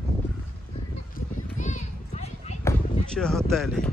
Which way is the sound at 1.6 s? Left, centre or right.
Left.